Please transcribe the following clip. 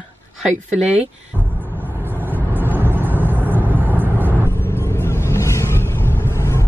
hopefully.